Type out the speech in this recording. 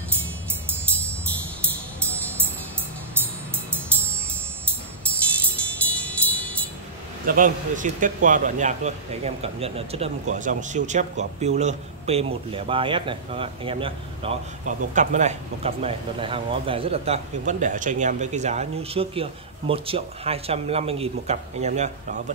Dạ vâng, xin test qua đoạn nhạc thôi để anh em cảm nhận là chất âm của dòng siêu chép của Pioneer P103S này các bạn anh em nhé. Đó, và một cặp này, đợt này hàng hóa về rất là tăng nhưng vẫn để cho anh em với cái giá như trước kia 1.250.000 một cặp anh em nhé. Đó, vẫn.